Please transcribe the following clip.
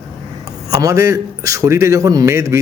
আমাদের শরীরে যখন মেদ